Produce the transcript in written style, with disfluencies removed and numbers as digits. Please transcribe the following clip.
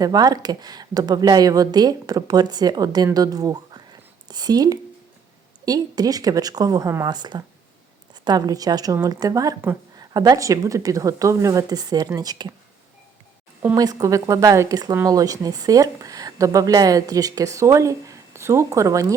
Мультиварки додаю води, пропорція 1 до 2, сіль і трішки вершкового масла. Ставлю чашу в мультиварку, а далі буду підготовлювати сирнички. У миску викладаю кисломолочний сир, додаю трішки солі, цукор, ваніль.